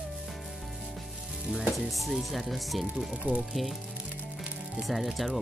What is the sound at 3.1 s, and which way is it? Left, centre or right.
Speech, right.